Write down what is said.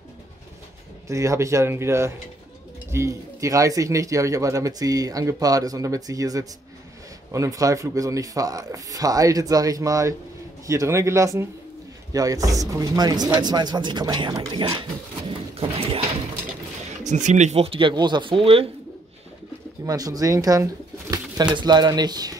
Die habe ich ja dann wieder, die reiße ich nicht, die habe ich aber, damit sie angepaart ist und damit sie hier sitzt und im Freiflug ist und nicht veraltet, sag ich mal, hier drinnen gelassen. Ja, jetzt gucke ich mal, die 222, komm mal her, mein Digga. Komm mal her. Das ist ein ziemlich wuchtiger, großer Vogel, wie man schon sehen kann. Ich kann jetzt leider nicht